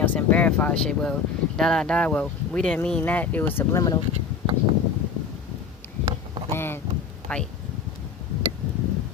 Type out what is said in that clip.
And verify shit. Well, da da da. Well, we didn't mean that. It was subliminal. Man, like.